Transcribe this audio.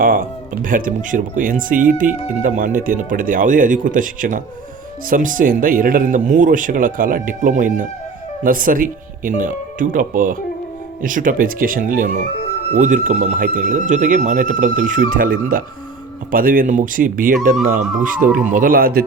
ಅಭ್ಯರ್ಥಿ ಮುಗಿಸಿರಬೇಕು. NCET ಇಂದ ಮಾನ್ಯತೆಯನ್ನು ಪಡೆದ ಯಾವುದೇ ಅಧಿಕೃತ ಶಿಕ್ಷಣ ಸಂಸ್ಥೆಯಿಂದ 2ರಿಂದ 3 ವರ್ಷಗಳ ಕಾಲ Diploma in Nursery in Institute of ಎಜುಕೇಷನಲ್ಲಿ ಅವನು ಓದಿರ್ಕೆಂಬ ಮಾಹಿತಿ ನೀಡಿದರು. ಜೊತೆಗೆ ಮಾನ್ಯತೆ ಪಡೆದಂಥ ವಿಶ್ವವಿದ್ಯಾಲಯದಿಂದ ಪದವಿಯನ್ನು ಮುಗಿಸಿ ಬಿ.ಎಡನ್ನು ಮುಗಿಸಿದವರಿಗೆ ಮೊದಲ ಆದ್ಯತೆ.